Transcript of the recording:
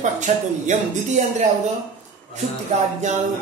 ಪಕ್ಷತುಲ್ಯಂ. ದ್ವಿತೀಯ ಅಂದ್ರೆ ಯಾವುದು? ಶುಕ್ತಿಕಾಜ್ಞಾನ.